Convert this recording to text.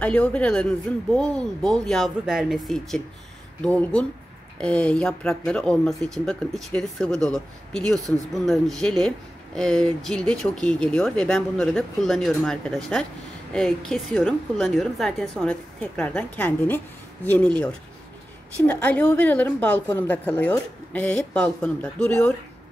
Aloe veralarınızın bol bol yavru vermesi için, dolgun yaprakları olması için. Bakın içleri sıvı dolu. Biliyorsunuz bunların jeli cilde çok iyi geliyor ve ben bunları da kullanıyorum arkadaşlar. Kesiyorum, kullanıyorum. Zaten sonra tekrardan kendini yeniliyor. Şimdi aloe veralarım balkonumda kalıyor. Hep balkonumda duruyor.